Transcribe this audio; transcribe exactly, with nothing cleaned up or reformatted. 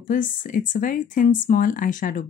It's a very thin small eyeshadow.